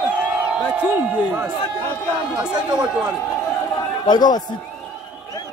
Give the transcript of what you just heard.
Bachunge. Walikuwa wasita.